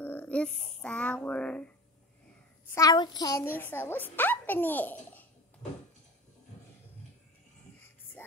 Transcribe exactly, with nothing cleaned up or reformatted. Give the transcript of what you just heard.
It's sour, sour candy. So what's happening? So.